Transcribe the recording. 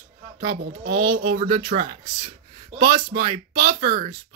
Toppled all over the tracks. Bust my buffers!